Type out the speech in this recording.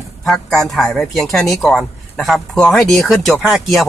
พักการถ่ายไว้เพียงแค่นี้ก่อนนะครับเพื่อให้ดีขึ้นจบ 5 เกียร์